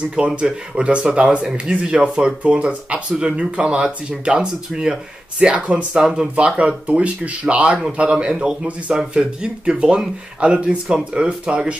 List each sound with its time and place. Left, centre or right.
0.4 s speech: centre